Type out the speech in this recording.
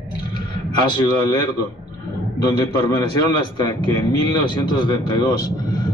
A Ciudad Lerdo, donde permanecieron hasta que en 1972.